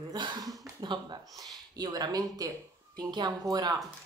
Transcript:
Vabbè, io veramente finché ancora.